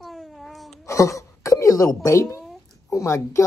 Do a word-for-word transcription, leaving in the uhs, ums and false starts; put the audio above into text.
Come here, little baby. Oh my God.